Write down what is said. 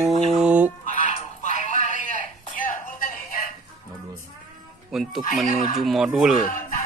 Untuk menuju modul.